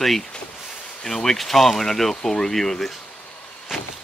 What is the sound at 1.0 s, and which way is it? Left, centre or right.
Speech, centre.